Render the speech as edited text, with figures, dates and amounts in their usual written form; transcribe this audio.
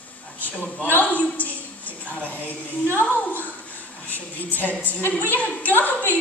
I killed Bob. No, you didn't. They gotta hate me. No. I should be dead too. And we are gonna be.